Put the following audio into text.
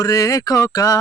রে খোকা।